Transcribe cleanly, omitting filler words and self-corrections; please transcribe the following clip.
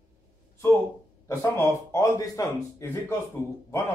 So the sum of all these terms is equals to 1.